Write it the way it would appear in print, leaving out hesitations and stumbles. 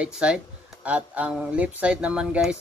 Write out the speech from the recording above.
Right side. At ang left side naman guys.